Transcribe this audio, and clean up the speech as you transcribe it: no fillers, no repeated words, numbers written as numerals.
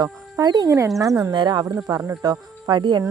പടി ഇങ്ങനെ എണ്ണാൻ നിന്നേരം അവിടുന്ന് പറഞ്ഞിട്ടോ, പടി എണ്ണ.